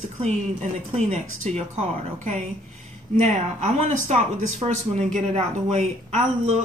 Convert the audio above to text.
To clean and the Kleenex to your card, okay? Now, I want to start with this first one and get it out the way. I look.